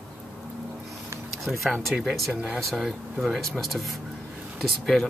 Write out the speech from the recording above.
It's only found two bits in there, so the other bits must have disappeared at